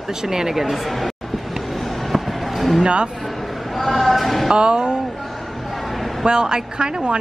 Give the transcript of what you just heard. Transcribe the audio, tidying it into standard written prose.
The shenanigans. Enough. Oh, well, I kind of want.